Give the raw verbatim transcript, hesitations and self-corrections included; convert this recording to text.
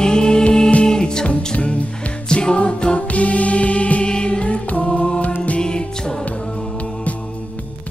청춘 지고 또 피는 꽃잎처럼.